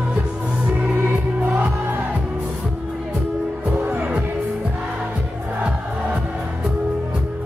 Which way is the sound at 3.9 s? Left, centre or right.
Right.